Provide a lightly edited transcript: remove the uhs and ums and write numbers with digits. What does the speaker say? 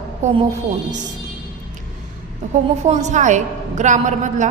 Homophones. Homophones हा एक ग्रामरमधला.